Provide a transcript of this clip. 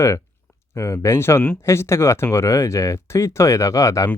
멘션 해시태그 같은 거를 이제 트위터에다가.